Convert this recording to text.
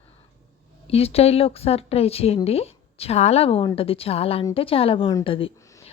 ఈ స్టైల్లో ఒకసారి ట్రై చేయండి, చాలా బాగుంటుంది. చాలా అంటే చాలా బాగుంటుంది.